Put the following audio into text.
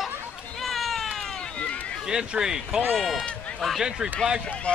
Gentry, Cole, or Gentry Flag.